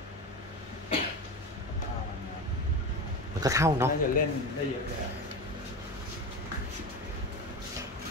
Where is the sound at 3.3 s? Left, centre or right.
Centre.